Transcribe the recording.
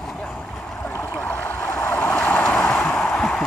Yeah. All right, good luck.